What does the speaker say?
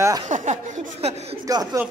Scott's.